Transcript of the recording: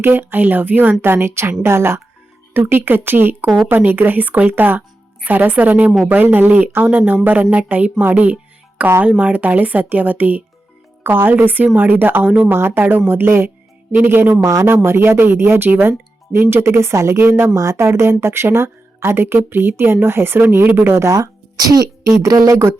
I love you ಅಂತಾನೆ ಚಂಡಾಲ. ತುಟಿ ಕಚ್ಚಿ ಕೋಪ ನಿಗ್ರಹಿಸ್ಕೊಳ್ತಾ ಸರಸರನೆ ಮೊಬೈಲ್ನಲ್ಲಿ ಅವನ ನಂಬರನ್ನ ಟೈಪ್ ಮಾಡಿ ಕಾಲ್ ಮಾಡ್ತಾಳೆ ಸತ್ಯವತಿ. ಕಾಲ್ ರಿಸೀವ್ ಮಾಡಿದ ಅವನು ಮಾತಾಡೋ ಮೊದಲೇ, ನಿನಗೇನು ಮಾನ ಮರ್ಯಾದೆ ಇದೆಯಾ ಜೀವನ್? ನಿನ್ ಜೊತೆಗೆ ಸಲಗೆಯಿಂದ ಮಾತಾಡ್ದೆ ಅಂದ ತಕ್ಷಣ ಅದಕ್ಕೆ ಪ್ರೀತಿ ಅನ್ನೋ ಹೆಸರು ನೀಡ್ಬಿಡೋದಾ? ಛೀ, ಇದ್ರಲ್ಲೇ.